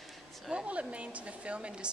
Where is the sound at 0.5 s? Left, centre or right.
Right.